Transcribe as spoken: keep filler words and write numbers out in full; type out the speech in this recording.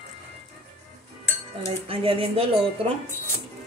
Añadiendo el otro.